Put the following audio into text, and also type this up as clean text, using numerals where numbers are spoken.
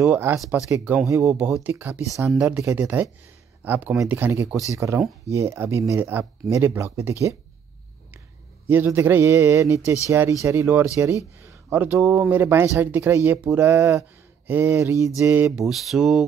जो आसपास के गांव है वो बहुत ही काफ़ी शानदार दिखाई देता है। आपको मैं दिखाने की कोशिश कर रहा हूँ। ये अभी आप मेरे ब्लॉग पे देखिए, ये जो दिख रहा है ये नीचे सियारी सियारी लोअर सियारी, और जो मेरे बाएं साइड दिख रहा है ये पूरा है रिजे भुसुक।